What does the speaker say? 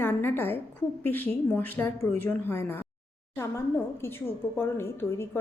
রান্নাটায় খুব বেশি মশলার প্রয়োজন হয় না, সামান্য কিছু উপকরণে তৈরি।